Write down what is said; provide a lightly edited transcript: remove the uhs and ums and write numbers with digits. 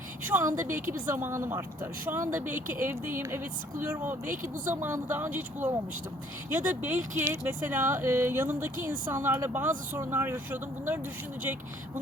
Şu anda belki bir zamanım arttı. Şu anda belki evdeyim, evet sıkılıyorum ama belki bu zamanı daha önce hiç bulamamıştım. Ya da belki mesela yanımdaki insanlarla bazı sorunlar yaşıyordum. Bunları düşünecek,